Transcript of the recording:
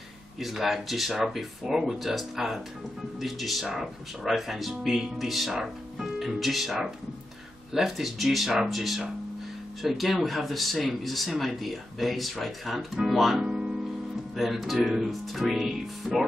It's like G sharp before, we just add this G sharp, so right hand is B, D sharp and G sharp, left is G sharp, G sharp. So again we have the same, it's the same idea, bass, right hand, 1, then 2, 3, 4.